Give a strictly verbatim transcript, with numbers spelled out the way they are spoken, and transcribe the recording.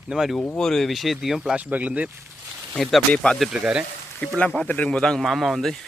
இந்த மாதிரி ஒவ்வொரு விஷயத்தையும் ஃப்ளாஷ்பேக்லேருந்து எடுத்து அப்படியே பார்த்துட்ருக்காரு. இப்படிலாம் பார்த்துட்டு இருக்கும்போது அவங்க மாமா வந்து.